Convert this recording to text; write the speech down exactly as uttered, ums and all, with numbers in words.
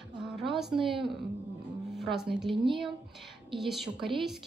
Разные, в разной длине. И есть еще корейские.